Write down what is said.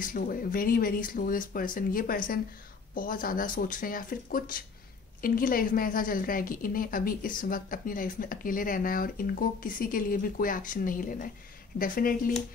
Slow है, very very slow this person. ये person बहुत ज़्यादा सोच रहे हैं या फिर कुछ इनकी लाइफ में ऐसा चल रहा है कि इन्हें अभी इस वक्त अपनी लाइफ में अकेले रहना है और इनको किसी के लिए भी कोई एक्शन नहीं लेना है। डेफिनेटली।